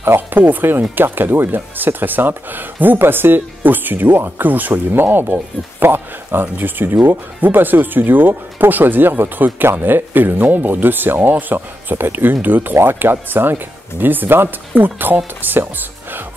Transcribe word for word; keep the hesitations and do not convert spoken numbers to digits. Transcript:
Alors pour offrir une carte cadeau, eh bien c'est très simple, vous passez au studio, hein, que vous soyez membre ou pas hein, du studio, vous passez au studio pour choisir votre carnet et le nombre de séances. Ça peut être une, deux, trois, quatre, cinq, dix, vingt ou trente séances.